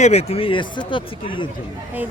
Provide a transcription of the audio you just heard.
নেবে তুমি এসছো তো হচ্ছে কি ইয়ের জন্য। এই।